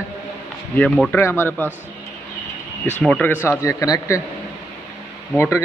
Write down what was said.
ये मोटर है हमारे पास, इस मोटर के साथ ये कनेक्ट है। मोटर।